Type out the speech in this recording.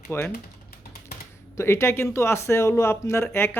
Point. তো এটা কিন্তু আছে হলো আপনার।